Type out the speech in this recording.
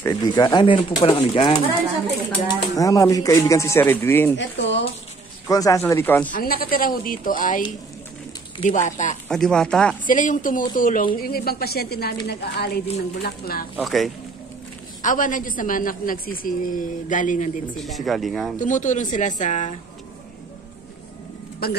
Kaibigan. Ay, meron po palang ano dyan. Marami siyang kaibigan. Ah, marami siyang kaibigan si Sir Edwin. Ito, Kons, saan sandali, Cons? ang nakatira ho dito ay Diwata. Ah, Diwata. Sila yung tumutulong. Yung ibang pasyente namin nag-aalay din ng bulaklak. Okay. Awa ng Diyos naman, nagsisigalingan din sila. Sigalingan. Tumutulong sila sa.